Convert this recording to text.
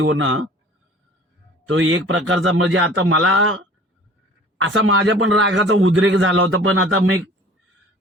ना, तो एक प्रकारचा म्हणजे आता मला असा माझ्या पण रागाचा उद्रेक झाला होता, पण आता मी.